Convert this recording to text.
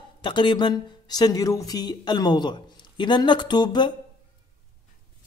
تقريبا سنديروا في الموضوع. إذا نكتب.